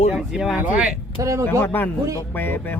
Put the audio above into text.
1500 ไปฮอดบ้าน ไป